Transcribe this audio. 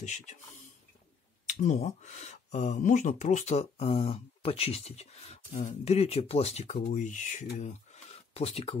Вытащить. Но можно просто почистить. Берете пластиковую.